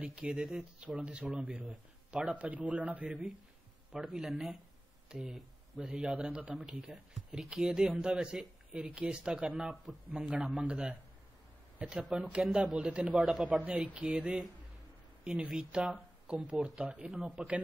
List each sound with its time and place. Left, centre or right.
0.0 s speech: centre
13.6 s speech: centre
16.8 s speech: centre
17.1 s speech: centre